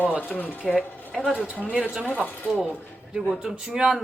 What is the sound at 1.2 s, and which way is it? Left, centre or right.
Speech, right.